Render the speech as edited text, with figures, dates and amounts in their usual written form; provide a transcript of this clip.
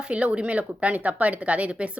ஃபீல்ல உரிமையில கூப்பிட்டா நீ தப்பா எடுத்துக்காத, இது பெருசு.